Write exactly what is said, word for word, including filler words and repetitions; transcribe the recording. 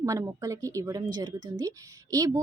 మన మొక్కలకి ఇవ్వడం జరుగుతుంది. ఈ భూ.